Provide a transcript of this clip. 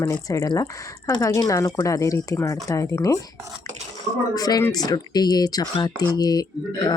ಮನೆ ಸೈಡೆಲ್ಲ. ಹಾಗಾಗಿ ನಾನು ಕೂಡ ಅದೇ ರೀತಿ ಮಾಡ್ತಾಯಿದ್ದೀನಿ ಫ್ರೆಂಡ್ಸ್. ರೊಟ್ಟಿಗೆ, ಚಪಾತಿಗೆ.